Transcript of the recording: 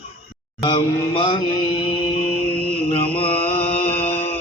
Dhammaṃ namāmi.